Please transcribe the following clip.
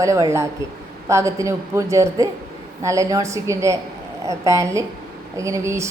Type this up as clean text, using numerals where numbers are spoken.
വെള്ളമാക്കി പാകത്തിന് ഉപ്പും ചേർത്ത് നല്ല നോൺ സ്റ്റിക്കിന്റെ പാനിൽ ഇങ്ങനെ വീശി.